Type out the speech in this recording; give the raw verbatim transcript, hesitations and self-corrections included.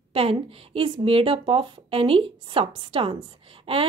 Pen is made up of any substance and.